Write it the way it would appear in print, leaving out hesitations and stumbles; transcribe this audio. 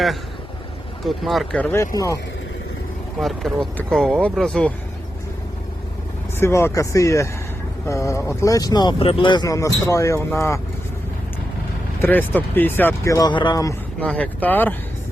Тут маркер видно. Маркер от такого образу. Сівалка сіє отлично, приблизно настроїв на 350 кг на гектар.